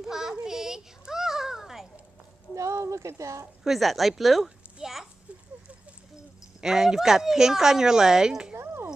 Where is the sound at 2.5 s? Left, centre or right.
Right.